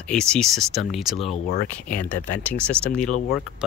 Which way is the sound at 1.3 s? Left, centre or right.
Left.